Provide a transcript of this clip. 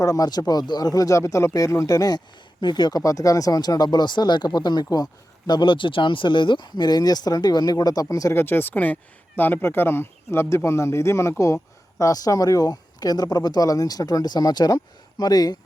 కూడా మర్చిపోవద్దు. అర్హుల జాబితాలో పేర్లు ఉంటేనే మీకు ఈ యొక్క పథకానికి సంబంధించిన డబ్బులు వస్తాయి, లేకపోతే మీకు డబ్బులు వచ్చే ఛాన్స్ లేదు. మీరు ఏం చేస్తారంటే ఇవన్నీ కూడా తప్పనిసరిగా చేసుకుని దాని ప్రకారం లబ్ధి పొందండి. ఇది మనకు రాష్ట్ర మరియు కేంద్ర ప్రభుత్వాలు అందించినటువంటి సమాచారం. మరి.